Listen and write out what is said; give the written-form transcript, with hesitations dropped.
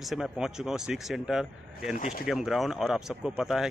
से मैं पहुंच चुका हूं civic centre Jayanti stadium ground. और आप सबको पता है।